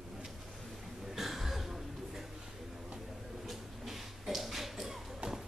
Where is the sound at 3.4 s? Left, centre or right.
Centre.